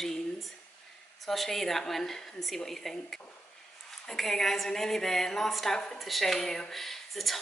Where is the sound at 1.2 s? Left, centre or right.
Centre.